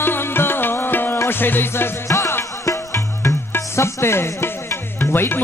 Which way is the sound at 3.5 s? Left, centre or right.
Left.